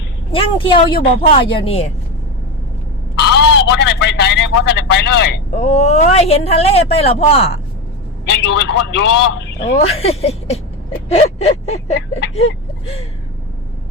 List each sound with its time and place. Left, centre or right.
0.3 s speech: left
3.3 s speech: left
5.5 s speech: left
8.3 s speech: left
10.0 s speech: left